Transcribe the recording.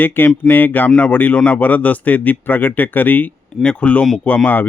એ કેમ્પને ગામના વડીલોના વરદ હસ્તે દીપ પ્રાગટ્ય કરીને ખુલ્લો મૂકવામાં આવ્યો.